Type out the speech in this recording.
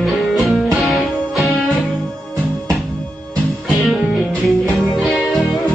(no speech)